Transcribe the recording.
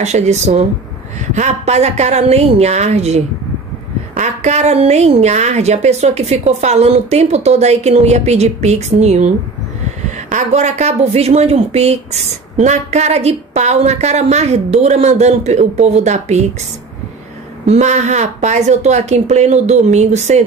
Caixa de som. Rapaz, a cara nem arde. A cara nem arde. A pessoa que ficou falando o tempo todo aí que não ia pedir pix nenhum. Agora acaba o vídeo, mande um pix. Na cara de pau, na cara mais dura, mandando o povo dar pix. Mas, rapaz, eu tô aqui em pleno domingo,